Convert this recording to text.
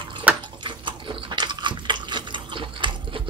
(no speech)